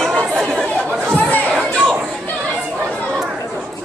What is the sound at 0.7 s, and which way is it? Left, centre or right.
Chatter, centre.